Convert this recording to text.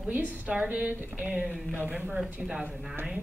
We started in November of 2009.